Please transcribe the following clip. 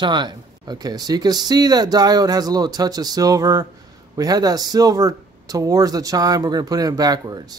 Chime. Okay, so you can see that diode has a little touch of silver. We had that silver towards the chime. We're going to put it in backwards.